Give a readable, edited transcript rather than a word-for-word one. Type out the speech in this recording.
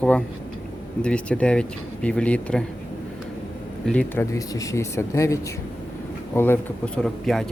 209 пів літри, літра 269, оливки по 45.